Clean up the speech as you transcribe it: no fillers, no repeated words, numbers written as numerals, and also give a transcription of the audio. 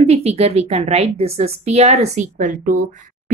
In the figure we can write this as PR is equal to